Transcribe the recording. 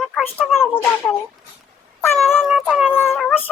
কষ্ট করে ভিডিও করি। চ্যানেলে নতুন হলে অবশ্যই।